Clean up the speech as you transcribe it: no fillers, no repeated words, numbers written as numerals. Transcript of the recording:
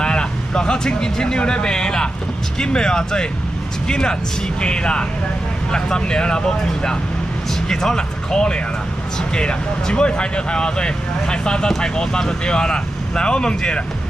来啦，外口称斤称两咧卖啦，一斤卖偌济？一斤啊，市价啦，60尔啦，无贵啦，市价差60块尔啦，市价啦，一尾刣就刣偌济？刣30、刣50就对啊啦。来，我问一下啦。